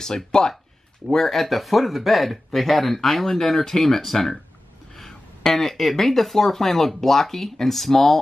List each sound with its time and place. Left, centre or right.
0.0 s speech: left
1.1 s speech: centre